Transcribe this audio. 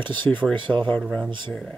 To see for yourself how it runs.